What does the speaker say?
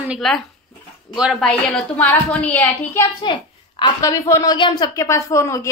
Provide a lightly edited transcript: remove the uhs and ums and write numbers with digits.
निकला गौरव भाई, ये लो तुम्हारा फोन ये है, ठीक है। आपसे आपका भी फोन हो गया, हम सबके पास फोन हो गया।